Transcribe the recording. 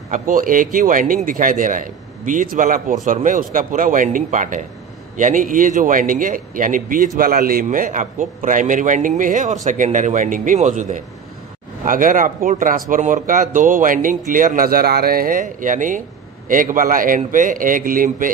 आपको एक ही वाइंडिंग दिखाई दे रहा है, बीच वाला पोर्शन में उसका पूरा वाइंडिंग पार्ट है। यानी ये जो वाइंडिंग है, यानी बीच वाला लिम्ब में आपको प्राइमरी वाइंडिंग भी है और सेकेंडरी वाइंडिंग भी मौजूद है। अगर आपको ट्रांसफार्मर का दो वाइंडिंग क्लियर नज़र आ रहे हैं, यानी एक वाला एंड पे एक लिम्ब पे।